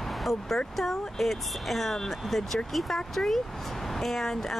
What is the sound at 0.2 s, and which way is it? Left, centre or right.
Speech, centre.